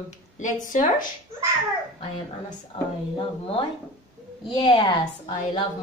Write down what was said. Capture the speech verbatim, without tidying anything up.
Let's search. I am Anas. I love my. Yes, I love.